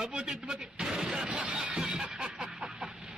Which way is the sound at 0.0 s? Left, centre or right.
Centre.